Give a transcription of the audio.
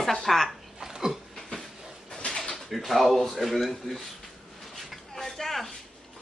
ซักผ้า Your towels, everything, please. แล้วจ้า